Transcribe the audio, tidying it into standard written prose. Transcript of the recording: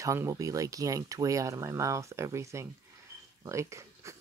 Tongue will be like yanked way out of my mouth, everything. Like.